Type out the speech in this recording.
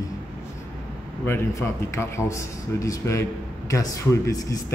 Right in front of the guardhouse. So this is where guests will basically stand.